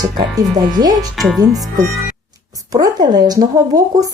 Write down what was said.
І вдає, що він спить. З протилежного боку.